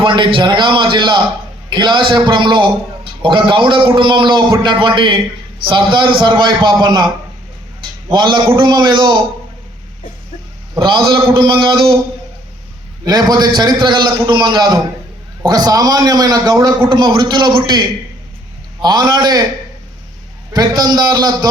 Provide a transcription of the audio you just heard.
జనగామ జిల్లా ఖిలాషాపురంలో ఒక గౌడ కుటుంబంలో పుట్టినటువంటి సర్దారు సర్వాయి పాపన్న. వాళ్ళ కుటుంబం ఏదో రాజుల కుటుంబం కాదు, లేకపోతే చరిత్ర గల కుటుంబం కాదు. ఒక సామాన్యమైన గౌడ కుటుంబ వృత్తిలో పుట్టి ఆనాడే పెత్తందారుల.